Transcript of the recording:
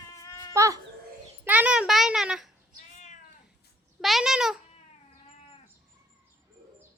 పో నాన్న, బాయ్ నాన్న, బాయ్ నాను.